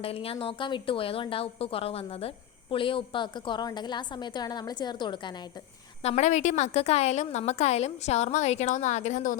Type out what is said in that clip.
ഞാൻ നോക്കാൻ വിട്ടുപോയി, അതുകൊണ്ടാണ് ഉപ്പ് കുറവ് വന്നത്. പുളിയോ ഉപ്പോ ഒക്കെ കുറവുണ്ടെങ്കിൽ ആ സമയത്ത് വേണം നമ്മൾ ചേർത്ത് കൊടുക്കാനായിട്ട്. നമ്മുടെ വീട്ടിൽ മക്കൾക്കായാലും നമുക്കായാലും ഷവർമ്മ കഴിക്കണമെന്ന് ആഗ്രഹം തോന്നും.